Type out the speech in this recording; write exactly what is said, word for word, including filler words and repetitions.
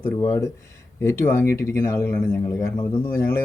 ഒരുപാട് ഏറ്റുവാങ്ങിയിട്ടിരിക്കുന്ന ആളുകളാണ് ഞങ്ങൾ. കാരണം ഇതൊന്നും ഞങ്ങളെ.